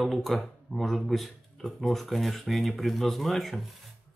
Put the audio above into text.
Лука, может быть, этот нож, конечно, и не предназначен.